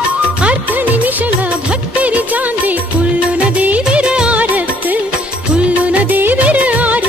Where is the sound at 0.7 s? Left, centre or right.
Right.